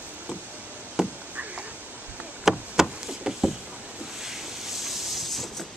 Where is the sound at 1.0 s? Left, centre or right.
Centre.